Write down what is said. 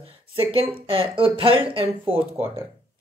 Second, third and fourth quarter.